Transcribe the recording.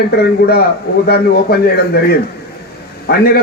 Centre అని కూడా దాన్ని ఓపెన్ చేయడం జరిగింది. అన్ని.